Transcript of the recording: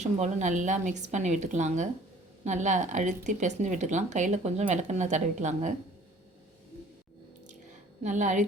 போல் நல்லா மிக்ஸ் பண்ணி விட்டுக்கலாங்க. நல்லா அழுத்தி பிசைஞ்சு விட்டுக்கலாம். கையில் கொஞ்சம் விளக்கெண்ணெய் தடவிக்கலாங்க. நல்லா அழுத்தி.